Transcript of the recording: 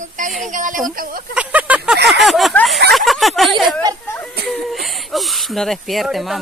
Octavio, venga, dale boca a boca. No despierte, mamá.